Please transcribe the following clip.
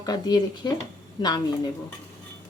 দিয়ে রেখে নামিয়ে নেব।